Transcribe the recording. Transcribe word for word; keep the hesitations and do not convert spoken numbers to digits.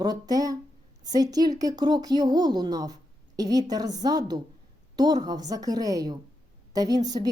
Проте це тільки крок його лунав, і вітер ззаду торгав за кирею. Та він собі.